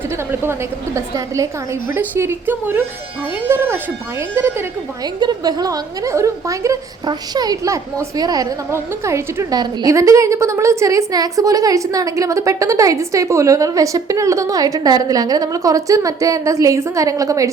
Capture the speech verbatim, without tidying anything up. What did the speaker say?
നമ്മളിപ്പോൾ വന്നേക്കുന്നത് ബസ് സ്റ്റാൻഡിലേക്കാണ്. ഇവിടെ ശരിക്കും ഒരു ഭയങ്കര റഷ്, ഭയങ്കര തിരക്ക്, ഭയങ്കര ബഹളം, അങ്ങനെ ഒരു ഭയങ്കര റഷായിട്ടുള്ള അറ്റ്മോസ്ഫിയർ ആയിരുന്നു. നമ്മളൊന്നും കഴിച്ചിട്ടുണ്ടായിരുന്നില്ല. ഇവന്റ് കഴിഞ്ഞപ്പോൾ നമ്മൾ ചെറിയ സ്നാക്സ് പോലെ കഴിച്ചതാണെങ്കിലും അത് പെട്ടെന്ന് ഡൈജസ്റ്റ് ആയി പോലോ, നമ്മൾ വിശപ്പിനുള്ളതൊന്നും ആയിട്ടുണ്ടായിരുന്നില്ല. അങ്ങനെ നമ്മൾ കുറച്ച് മറ്റേ എന്താ ലേസും കാര്യങ്ങളൊക്കെ മേടിച്ചു.